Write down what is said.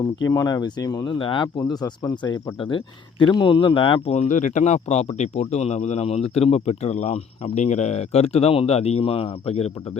முக்கியமான விஷயம் வந்து இந்த ஆப் வந்து சஸ்பெண்ட் செய்யப்பட்டது. திரும்ப வந்து அந்த ஆப் வந்து return of property போட்டு வந்து நம்ம வந்து திரும்ப பெற்றுடலாம் அப்படிங்கிற கருத்து தான் வந்து அதிகமாக பகிரப்பட்டது.